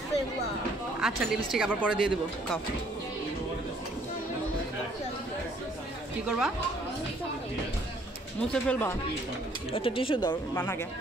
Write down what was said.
আচ্ছা, লিপস্টিক আবার পরে দিয়ে দেবো। কাও কি করবা? মুছে ফেলবা? একটা টিস্যু দাও বানাকে।